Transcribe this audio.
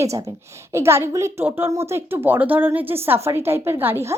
যাবেন। এই গাড়িগুলি টোটোর মতো একটু বড় ধরনের যে সাফারি টাইপের গাড়ি হয়।